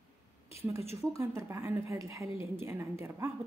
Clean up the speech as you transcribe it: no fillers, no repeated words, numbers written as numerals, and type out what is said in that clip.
كيف ما كتشوفوا كانت 4، أنا في هذه الحالة اللي عندي أنا عندي 4.